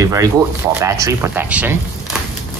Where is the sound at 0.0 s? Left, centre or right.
Centre.